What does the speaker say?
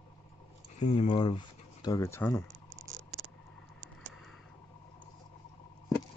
I think you might have dug a tunnel.